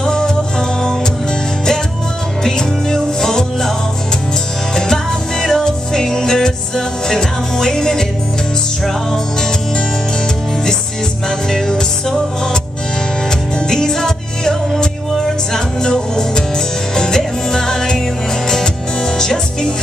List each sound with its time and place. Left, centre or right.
0.0 s music: left
2.4 s music: left
4.7 s music: left
11.2 s music: left
13.6 s music: left